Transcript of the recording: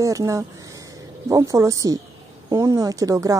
Vom folosi 1 kg.